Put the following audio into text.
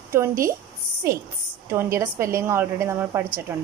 26. 20യുടെ spelling already നമ്മൾ പഠിച്ചിട്ടുണ്ട്.